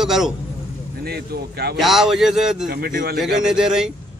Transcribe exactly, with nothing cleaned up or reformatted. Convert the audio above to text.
तो करो। नहीं नहीं तो क्या? क्या वजह से कमेटी वाले जगह नहीं दे रही?